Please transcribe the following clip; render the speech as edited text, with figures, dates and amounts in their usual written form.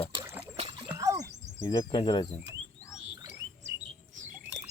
ఇది ఎక్కడి నుంచి వచ్చింది?